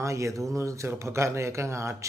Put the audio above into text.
യദു എന്ന് ചെറുപ്പക്കാരനെയൊക്കെ അങ്ങ്.